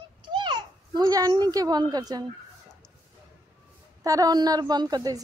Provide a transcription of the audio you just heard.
ମୁଁ ଜାଣିନି କିଏ ବନ୍ଦ କରିଛନ୍ତି। ତାର ଓନର ବନ୍ଦ କରିଦେଇଛି।